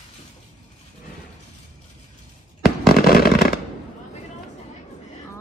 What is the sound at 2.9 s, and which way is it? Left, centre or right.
Fireworks, left.